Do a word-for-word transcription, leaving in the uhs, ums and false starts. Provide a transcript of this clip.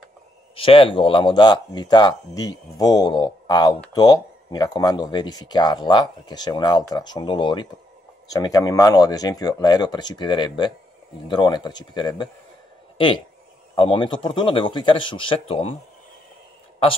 Scelgo la modalità di volo auto, mi raccomando verificarla perché se è un'altra sono dolori. Se mettiamo in mano ad esempio l'aereo precipiterebbe, il drone precipiterebbe, e al momento opportuno devo cliccare su Set Home.